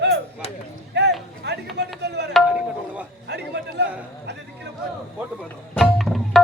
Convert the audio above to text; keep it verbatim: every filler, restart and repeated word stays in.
வா. ஏய், அடிக்க மாட்டேன்னு சொல்லுவாரு. அடிக்க மாட்டேன், வா. அடிக்க மாட்டேன்ல, அது கீழே போட்டு. போட்டு போதும்.